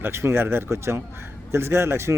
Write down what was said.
లక్ష్మీ గారి దగ్గరికి వచ్చాం. తెలుసుగా లక్ష్మీ.